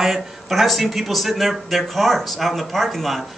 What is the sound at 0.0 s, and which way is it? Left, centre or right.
Speech, centre.